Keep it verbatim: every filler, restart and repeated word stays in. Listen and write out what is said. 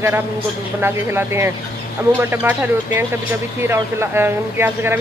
वगैरह हम उनको बना के खिलाते हैं। अमूमन टमाटर होते हैं, कभी कभी खीरा और प्याज वगैरह।